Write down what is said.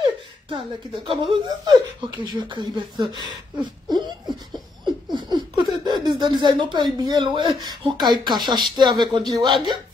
Talè kite kòman. Ok, je crie maintenant. Kote Denise, Denise ay nan peyi byen lwen. On kay kach achte avèk on G-Wagon.